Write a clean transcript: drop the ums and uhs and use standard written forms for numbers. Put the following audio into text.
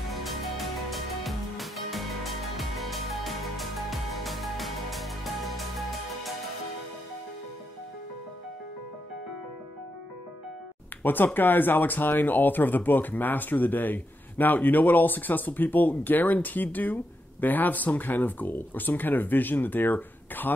What's up, guys? Alex Heyne, author of the book Master the Day. Now, you know what all successful people guaranteed do? They have some kind of goal or some kind of vision that they are